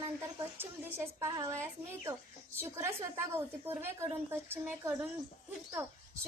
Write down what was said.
नंतर पश्चिम दिशेस पाहावयास मिळतो. शुक्र स्वतःभोवती पूर्वेकडून पश्चिमेकडून फिरतो.